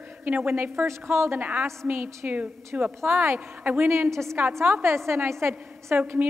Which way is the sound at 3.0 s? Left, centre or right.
Right.